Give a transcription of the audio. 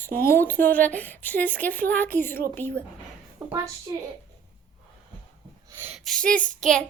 Smutno, że wszystkie flagi zrobiłem. No patrzcie. Wszystkie.